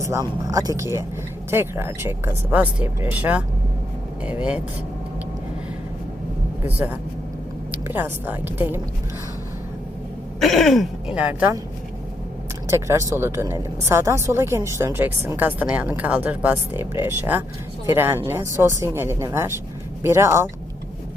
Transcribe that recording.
Hızlanma. At ikiye. Tekrar çek gazı. Bas debriyaja. Evet. Güzel. Biraz daha gidelim. İleriden tekrar sola dönelim. Sağdan sola geniş döneceksin. Gazdan ayağını kaldır. Bas debriyaja. Frenle. Sol sinyalini ver. Bire al.